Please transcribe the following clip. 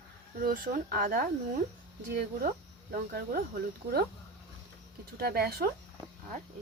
রসুন, আদা, নুন, জিরে গুঁড়ো, লঙ্কার গুঁড়ো, হলুদ গুঁড়ো, কিছুটা বেসন আর।